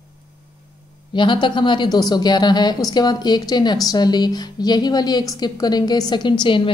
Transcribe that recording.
यहाँ तक हमारी 211 है। उसके बाद एक चेन एक्स्ट्रा ली, यही वाली एक स्किप करेंगे, सेकंड चेन में।